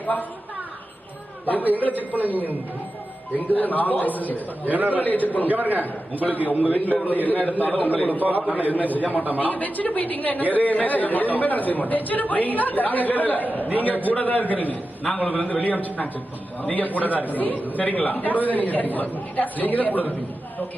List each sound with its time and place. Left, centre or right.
0.0 s a woman's voice: left
1.8 s speech: left
2.1 s a man's voice: right
3.3 s speech: left
4.7 s a man's voice: right
4.9 s speech: left
5.5 s a man's voice: right
6.2 s speech: left
8.2 s a man's voice: right
8.7 s speech: left
9.1 s a man's voice: right
9.4 s speech: left